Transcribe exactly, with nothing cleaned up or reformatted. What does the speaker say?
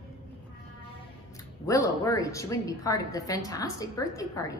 Willow worried she wouldn't be part of the fantastic birthday party.